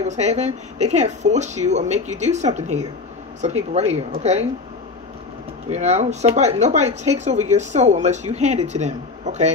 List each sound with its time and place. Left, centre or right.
0.0 s speech: right
5.7 s speech: right